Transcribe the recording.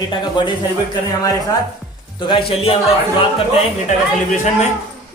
Greta का birthday celebrate कर रहे हैं हमारे साथ। तो गाइस चलिए हम लोग शुरुआत करते हैं ग्रेटा का सेलिब्रेशन में।